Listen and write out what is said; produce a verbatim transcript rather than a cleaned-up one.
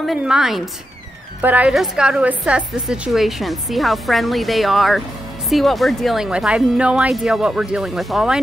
In mind, but I just got to assess the situation, see how friendly they are, see what we're dealing with. I have no idea what we're dealing with. All I